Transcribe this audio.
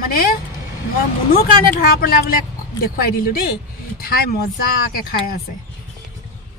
মানে মই মুনুৰ কাৰণে ধৰা পেলাবলৈ দেখুৱাই দিলোঁ দেই। মিঠাই মজাকৈ খাই আছে।